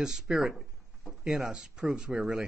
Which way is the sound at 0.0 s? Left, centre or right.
Centre.